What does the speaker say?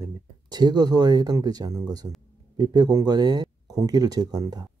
됩니다. 제거소화에 해당되지 않은 것은 밀폐 공간에 공기를 제거한다.